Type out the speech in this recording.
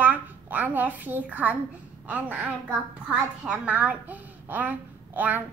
And if he comes, and I'm gonna put him out, and.